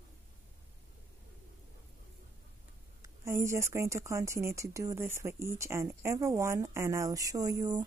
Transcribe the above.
And you're just going to continue to do this for each and every one, and I'll show you